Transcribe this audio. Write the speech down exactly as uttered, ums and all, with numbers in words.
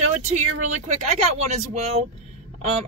Show it to you really quick. I got one as well. Um,